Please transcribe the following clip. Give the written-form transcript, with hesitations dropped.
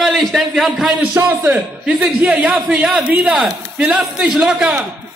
Denn sie haben keine Chance. Wir sind hier Jahr für Jahr wieder. Wir lassen nicht locker.